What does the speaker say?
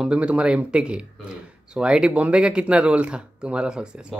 बॉम्बे में तुम्हारा एमटेक है, सो आईआईटी बॉम्बे का कितना रोल था तुम्हारा सक्सेस?